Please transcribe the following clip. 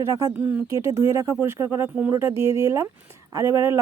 কেটে ধুয়ে রাখা পরিষ্কার করা কুমড়োটা দিয়ে দিলাম। আর এবারে।